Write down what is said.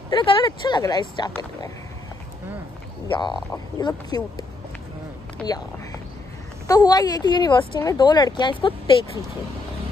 तेरा कलर अच्छा लग रहा है इस जैकेट में। या you look cute. या तो हुआ ये कि यूनिवर्सिटी में दो लड़कियां इसको देख रही थी।